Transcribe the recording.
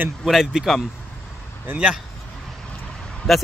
And what I've become. And yeah, that's